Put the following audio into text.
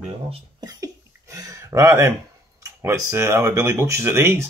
Be awesome. Right then, let's have a Billy Butchers at these.